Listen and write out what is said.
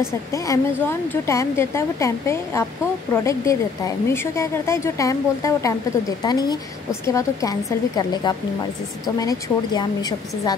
सकते हैं। अमेज़ॉन जो टाइम देता है वो टाइम पे आपको प्रोडक्ट दे देता है। मीशो क्या करता है, जो टाइम बोलता है वो टाइम पे तो देता नहीं है, उसके बाद वो कैंसिल भी कर लेगा अपनी मर्ज़ी से। तो मैंने छोड़ दिया मीशो पे से ज़्यादा।